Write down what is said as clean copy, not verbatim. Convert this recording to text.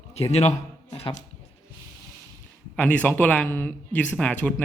เขียนอยู่เนาะนะครับ อันนี้ 2 ตัวราง25ชุด